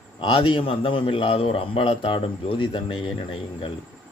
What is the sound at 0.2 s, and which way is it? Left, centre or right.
Speech, left.